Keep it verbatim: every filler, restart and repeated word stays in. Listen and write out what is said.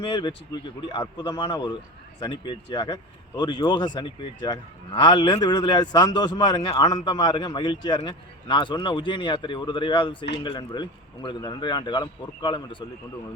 மேல் வெற்றி குவிக்கக்கூடிய அற்புதமான ஒரு சனி பயிற்சியாக, ஒரு யோக சனி பயிற்சியாக நாளிலேருந்து விடுதலையாக சந்தோஷமாக இருங்க, ஆனந்தமாக இருங்க, மகிழ்ச்சியாக இருங்க. நான் சொன்ன உஜ்ஜயினி யாத்திரை ஒரு தடவையாவது செய்யுங்கள் நண்பர்களே. உங்களுக்கு இந்த ரெண்டரை ஆண்டு காலம் பொற்காலம் என்று சொல்லிக்கொண்டு உங்கள்.